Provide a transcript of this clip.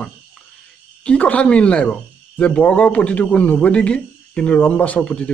কি কথাত মিল নাই বাৰু? যে বৰ্গৰ প্ৰতিটো কোণ 90 ডিগ্ৰী, কিন্তু ৰম্বাছৰ প্ৰতিটো।